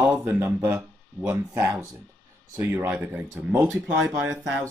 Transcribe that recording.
the number 1,000. So you're either going to multiply by 1,000